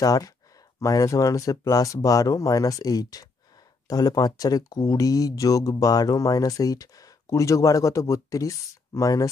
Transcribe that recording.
4, মাইনাসে মাইনাসে plus 12 minus 8, তাহলে 5 4-এ 20 যোগ 12 মাইনাস 8, 20 যোগ 12 কত? 32, মাইনাস।